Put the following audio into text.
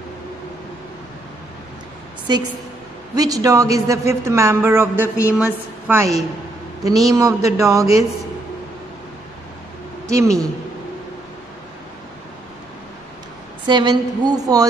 Sixth, which dog is the fifth member of the famous five? The name of the dog is Timmy. Seventh, who falls